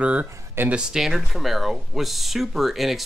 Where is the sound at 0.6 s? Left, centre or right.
Right.